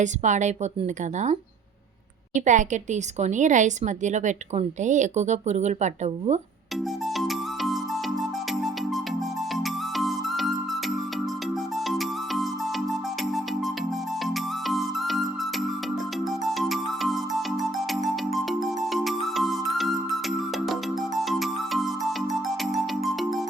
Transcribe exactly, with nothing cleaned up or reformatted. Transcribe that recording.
Rice పాడైపోతుంది కదా. ఈ ప్యాకెట్ తీసుకొని రైస్ మధ్యలో పెట్టుకుంటే ఎక్కువగా పురుగులు పట్టవు.